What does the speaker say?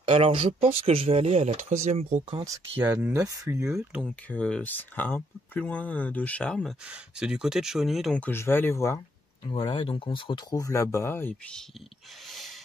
Alors je pense que je vais aller à la troisième brocante qui a 9 lieux, donc c'est un peu plus loin de Charmes. C'est du côté de Chauny, donc je vais aller voir. Voilà, et donc on se retrouve là-bas, et puis.